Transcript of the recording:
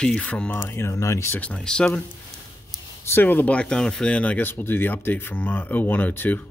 From, you know, 96, 97. Save all the Black Diamond for the end. I guess we'll do the update from 0102.